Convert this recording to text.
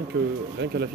Rien qu'à la.